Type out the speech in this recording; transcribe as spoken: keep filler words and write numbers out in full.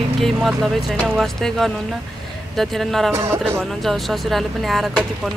केही मतलबै छैन, वास्तै गर्नुहुन्न, जतिखेर नराम्रो मात्रै भन्नुहुन्छ। ससुराले पनि आएर कति फोन।